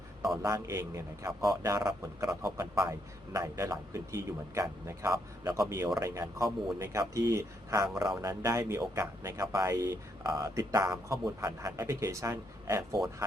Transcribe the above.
ตอนล่างเองเนี่ยนะครับก็ได้รับผลกระทบกันไปในหลายๆพื้นที่อยู่เหมือนกันนะครับ แล้วก็มีรายงานข้อมูลนะครับที่ทางเรานั้นได้มีโอกาสนะครับไป ติดตามข้อมูลผ่านทางแอปพลิเคชัน Air 4